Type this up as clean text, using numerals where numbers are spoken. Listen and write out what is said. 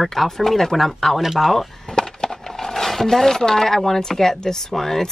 Work out for me, like when I'm out and about. And that is why I wanted to get this one. It's